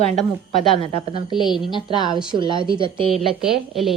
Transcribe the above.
വേണ്ട 30 ആണ് കേട്ടോ. അപ്പം നമുക്ക് ലൈനിങ് അത്ര ആവശ്യമില്ല. ഒരു 27-ലൊക്കെ.